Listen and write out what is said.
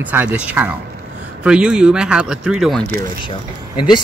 Inside this channel. For you, you may have a 3-to-1 gear ratio. In this